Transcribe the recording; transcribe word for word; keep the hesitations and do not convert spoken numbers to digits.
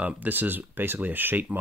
Um, this is basically a shape